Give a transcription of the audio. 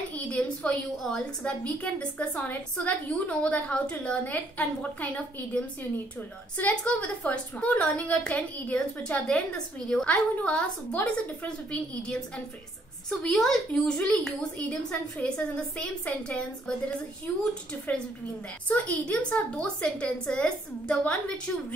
Idioms for you all so that we can discuss on it, so that you know that how to learn it and what kind of idioms you need to learn. So let's go with the first one. Before learning our 10 idioms which are there in this video, I want to ask, what is the difference between idioms and phrases? So we all usually use idioms and phrases in the same sentence, but there is a huge difference between them. So idioms are those sentences, the one which you